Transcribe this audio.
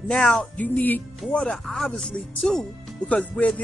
Now, you need water, obviously, too, because where